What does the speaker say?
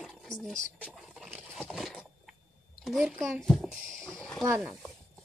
Здесь дырка. Ладно.